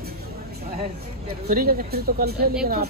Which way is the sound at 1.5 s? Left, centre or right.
Right.